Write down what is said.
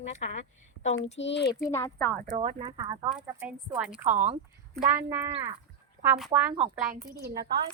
นะคะ ตรงที่พี่นัทจอดรถนะคะ ก็จะเป็นส่วนของด้านหน้าความกว้างของแปลงที่ดินแล้วก็